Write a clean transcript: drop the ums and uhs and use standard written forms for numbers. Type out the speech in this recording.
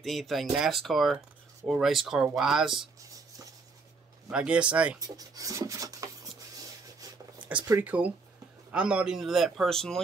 Anything NASCAR or race car wise. I guess, hey, that's pretty cool. I'm not into that personally.